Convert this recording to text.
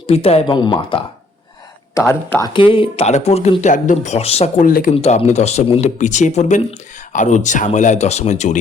পিতা এবং মাতা, তার উপর কিন্তু একদম ভরসা করলে কিন্তু আপনি দর্শক বন্ধু পিছিয়ে পড়বেন, আরও ঝামেলায় দর্শক জড়িয়ে।